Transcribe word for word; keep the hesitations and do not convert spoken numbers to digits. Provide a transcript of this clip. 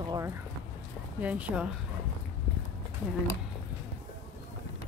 Store. Yan siya. Yan.